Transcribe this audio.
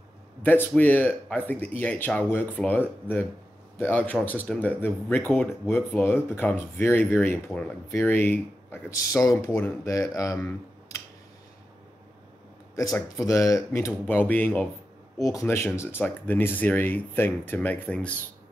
That's where I think the EHR workflow, the electronic system, the record workflow becomes very, very important. Like it's so important that that's like for the mental well-being of all clinicians, it's like the necessary thing to make things